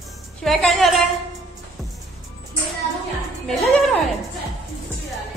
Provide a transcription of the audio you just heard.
शिवाय कहाँ जा रहा है? मेला जा रहा है।